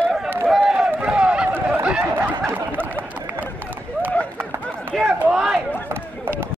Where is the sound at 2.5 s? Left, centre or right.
Right.